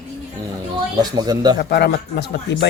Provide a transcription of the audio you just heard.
Mas maganda. Para mas matibay.